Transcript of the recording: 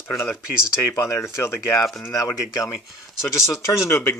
Put another piece of tape on there to fill the gap, and then that would get gummy. So it just turns into a big